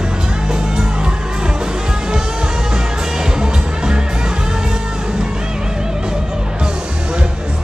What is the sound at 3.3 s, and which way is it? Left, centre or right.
Music, centre.